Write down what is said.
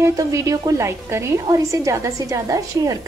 तो वीडियो को लाइक करें और इसे ज़्यादा से ज़्यादा शेयर करें।